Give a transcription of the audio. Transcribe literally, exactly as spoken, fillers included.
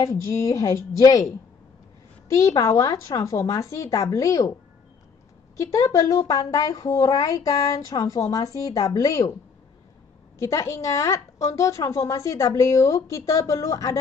F, G, H, J. Di bawah transformasi W. Kita perlu pandai huraikan transformasi W. Kita ingat untuk transformasi W, kita perlu ada.